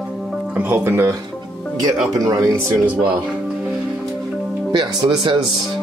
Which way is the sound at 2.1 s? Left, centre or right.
Right.